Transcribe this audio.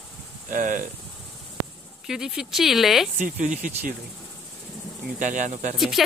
Più difficile? Sì, più difficile in italiano per Ti me.